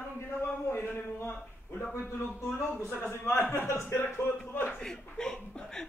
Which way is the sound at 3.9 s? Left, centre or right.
Left.